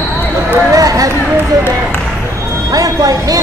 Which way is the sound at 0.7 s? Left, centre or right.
Right.